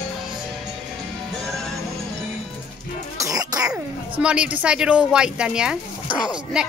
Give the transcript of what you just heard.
So Molly, you've decided all white then, yeah? Next.